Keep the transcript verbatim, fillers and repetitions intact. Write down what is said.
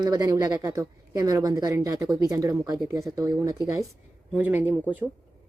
તમને બધાને એવું લાગે કે આ તો કેમેરો બંધ કરીને જાતે કોઈ બીજા જોડે મુકાઈ જતી હશે, તો એવું નથી ગાઈસ, હું જ મહેંદી મૂકું છું.